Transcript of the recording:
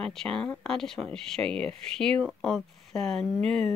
My channel. I just wanted to show you a few of the new